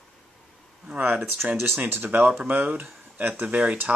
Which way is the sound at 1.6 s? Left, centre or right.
Right.